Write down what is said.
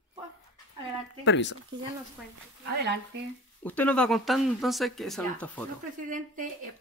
Adelante. Permiso. Que ya nos cuente. Adelante. Usted nos va contando entonces qué son estas fotos. Los presidentes.